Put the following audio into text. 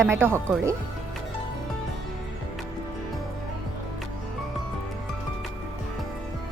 Tomato ಹಾಕ್ಕೊಳ್ಳಿ.